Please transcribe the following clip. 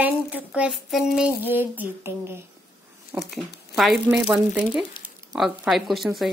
10th question में ये जीतेंगे। ओके, 5 में 1 देंगे और 5 क्वेश्चन सही।